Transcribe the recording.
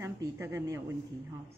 相比大概没有问题哈。